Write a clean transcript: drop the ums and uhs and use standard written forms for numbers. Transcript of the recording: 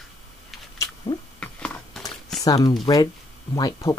Some red, white polka.